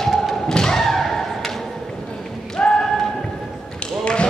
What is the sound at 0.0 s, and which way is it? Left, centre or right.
Thump, centre.